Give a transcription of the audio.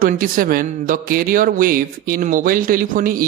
27. The carrier wave in mobile telephony